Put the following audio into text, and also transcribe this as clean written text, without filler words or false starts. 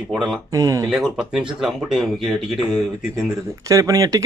போடலாம். இல்லையா ஒரு 10 நிமிஷத்தில் அம்புட்டு டிக்கெட்டு விற்று தீர்ந்துருது. சரி, இப்போ நீங்கள்.